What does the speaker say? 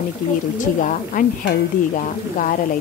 మనకి రుచిగా అండ్ హెల్తీగా గారెలు.